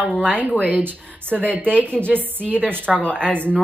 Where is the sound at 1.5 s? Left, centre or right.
Left.